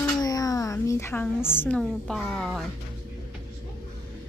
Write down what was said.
เลยอ่ะ มีทั้งสโนว์บอร์ด